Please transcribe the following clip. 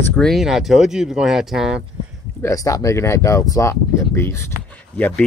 Green, I told you you was going to have time. You better stop making that dog flop, you beast. You beast.